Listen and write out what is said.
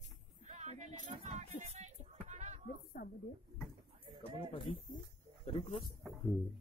Kapan pagi? Tadi terus.